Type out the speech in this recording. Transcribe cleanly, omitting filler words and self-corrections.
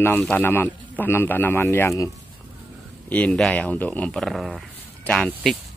Tanam-tanaman yang indah ya untuk mempercantik.